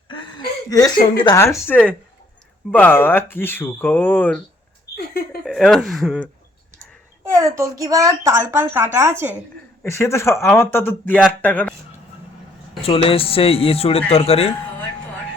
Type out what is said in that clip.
এ সঙ্গীত হাসছে, বাবা কি সুখবর। এ তোর কি বাবা তালপাল কাটা আছে? সে তো আমার তো 1 টাকা। চলে এসছে এঁচোড়ের তরকারি।